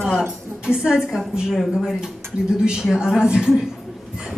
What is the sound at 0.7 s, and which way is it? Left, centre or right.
Speech, centre.